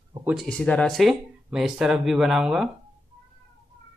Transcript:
और कुछ इसी तरह से मैं इस तरफ भी बनाऊंगा।